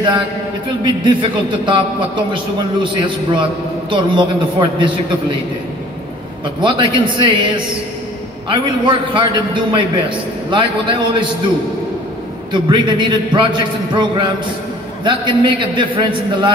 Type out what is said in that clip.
That it will be difficult to top what Congresswoman Lucy has brought to Ormoc in the 4th District of Leyte. But what I can say is, I will work hard and do my best, like what I always do, to bring the needed projects and programs that can make a difference in the lives.